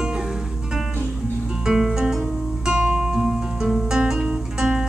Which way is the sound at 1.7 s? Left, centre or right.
Centre.